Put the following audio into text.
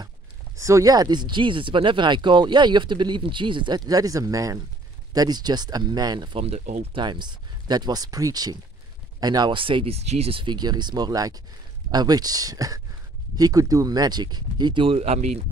So yeah, this Jesus, whenever I call, yeah, you have to believe in Jesus. That is a man. That is just a man from the old times that was preaching. And I will say this Jesus figure is more like a witch. He could do magic. He do, I mean,